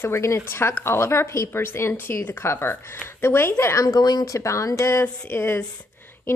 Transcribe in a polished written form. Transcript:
So we're going to tuck all of our papers into the cover. The way that I'm going to bind this is,